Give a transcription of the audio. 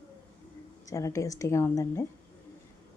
చాలా టేస్టీగా ఉందండి.